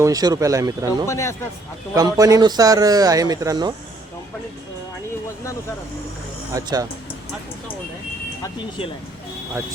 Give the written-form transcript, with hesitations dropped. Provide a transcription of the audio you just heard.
200 रुपयाला आहे मित्रांनो. कंपनी असतात. कंपनीनुसार आहे मित्रांनो. कंपनी आणि वजनानुसार असतात. हा टू साऊंड आहे, हा 300ला आहे.